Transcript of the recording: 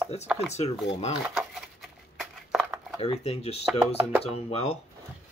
That's a considerable amount. Everything just stows in its own well.